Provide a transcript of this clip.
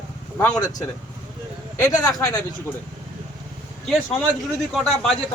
ভাঙড়ের ছেলে, এটা দেখায় না বেশি করে। কে সমাজ বিরোধী কটা বাজে।